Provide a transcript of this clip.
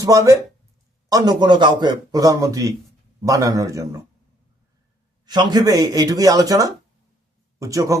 পাবে অন্য কোনো কাউকে প্রধানমন্ত্রী বানানোর জন্য। সংক্ষেপে এইটুকুই আলোচনা। উচ্চ।